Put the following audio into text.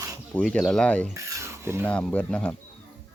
ปุ๋ยจะละลายเป็นน้ำเบิดนะครับ